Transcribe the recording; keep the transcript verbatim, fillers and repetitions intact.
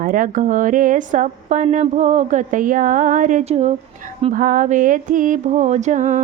ઘરે સપન ભોગ તૈયાર જો, ભાવેથી ભોજન.